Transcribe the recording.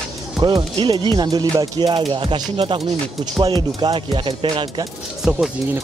Kwa hiyo ile jina ndio libakiaga, akashindwa hata kunini kuchukua ile duka yake akalipeleka katika soko zingine.